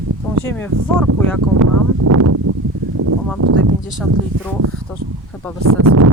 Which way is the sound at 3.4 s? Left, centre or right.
Right.